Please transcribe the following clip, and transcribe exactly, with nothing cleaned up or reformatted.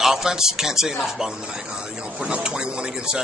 Offense, can't say enough about them tonight. Uh, you know, putting up twenty-one against that.